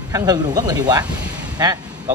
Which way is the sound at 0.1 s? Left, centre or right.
Centre.